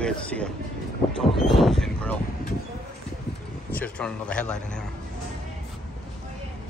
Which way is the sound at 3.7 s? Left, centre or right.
Centre.